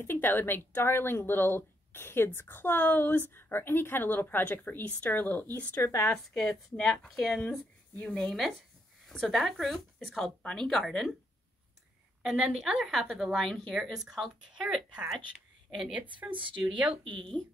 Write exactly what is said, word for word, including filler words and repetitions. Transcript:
I think that would make darling little kids' clothes or any kind of little project for Easter, little Easter baskets, napkins, you name it. So that group is called Bunny Garden. And then the other half of the line here is called Carrot Patch, and it's from Studio E.